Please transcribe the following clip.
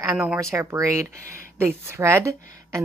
And the horsehair braid, they thread and